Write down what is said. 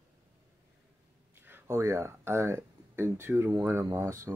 Oh yeah, in 2 to 1, I'm also